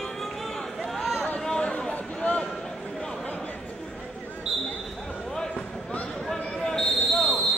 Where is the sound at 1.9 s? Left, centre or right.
Left.